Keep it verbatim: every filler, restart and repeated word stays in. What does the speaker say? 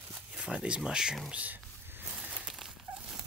You find these mushrooms.